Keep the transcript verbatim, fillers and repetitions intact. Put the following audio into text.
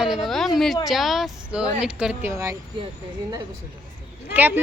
आले बघा, मिरच्या स- नीट करते बघा आई. कॅप.